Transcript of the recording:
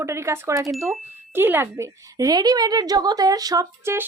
কাজ করা কিন্তু কি লাগবে? রেডিমেডের জগতের সবচেয়ে।